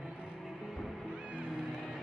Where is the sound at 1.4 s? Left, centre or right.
Centre.